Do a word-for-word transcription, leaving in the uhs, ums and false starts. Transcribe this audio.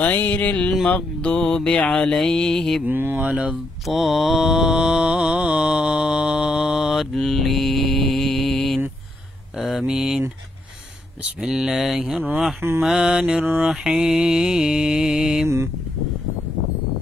غير المغضوب عليهم ولا الضالين. آمين. بسم الله الرحمن الرحيم.